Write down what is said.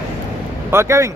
Oye, Kevin.